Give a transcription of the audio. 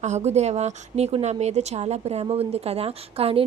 ఆగు దేవా, నీకు నా మీద చాలా ప్రేమ ఉంది కదా, కానీ.